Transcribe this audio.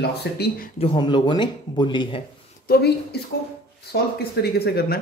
Velocity जो हम लोगों ने बोली है। तो अभी इसको सॉल्व किस तरीके से करना है?